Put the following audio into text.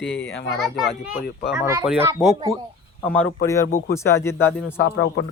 અમારો જો આજે અમારો પરિવાર બહુ ખુશ, અમારો પરિવાર બહુ ખુશ છે આજે દાદીનું સાપરા ઉપર.